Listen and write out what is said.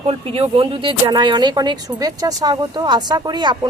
সকল প্রিয় বন্ধুদের জানাই অনেক অনেক শুভেচ্ছা, স্বাগত। আশা করি।